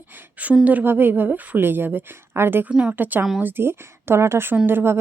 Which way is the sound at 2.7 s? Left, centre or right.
Centre.